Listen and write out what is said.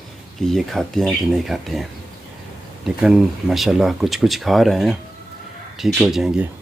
कि ये खाते हैं कि नहीं खाते हैं, लेकिन माशाल्लाह कुछ कुछ खा रहे हैं, ठीक हो जाएंगे।